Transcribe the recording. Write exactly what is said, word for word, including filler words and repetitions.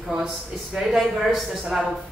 Because it's very diverse. There's a lot of